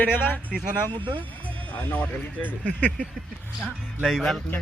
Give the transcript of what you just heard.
కదా తీసుకున్నా ముద్దు. లైవ్ వెళ్తుంది.